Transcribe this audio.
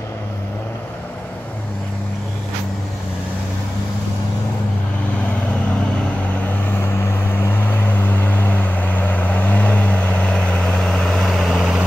(no speech)